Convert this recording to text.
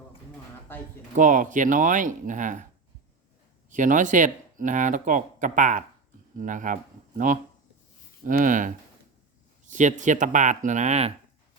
ก็เขียนน้อยนะฮะ เขียนน้อยเสร็จนะฮะแล้วก็กระปาดนะครับเนาะ เออ เขียดตะปาดนะนะ